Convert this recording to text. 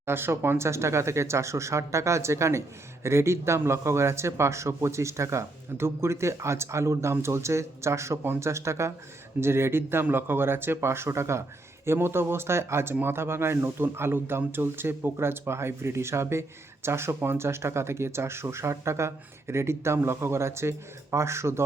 450 টাকা থেকে 460 টাকা, যেখানে রেডির দাম লক্ষ্য করা যাচ্ছে 525 টাকা। ধূপগুড়িতে আজ আলুর দাম চলছে 450 টাকা, যে রেডির দাম লক্ষ্য করা যাচ্ছে 500 টাকা। এমতো অবস্থায় আজ মাথাভাঙায় নতুন আলুর দাম চলছে পোখরাজ বা হাইব্রিড হিসাবে 450 টাকা থেকে 460 টাকা, রেডির দাম লক্ষ্য করা যাচ্ছে 510।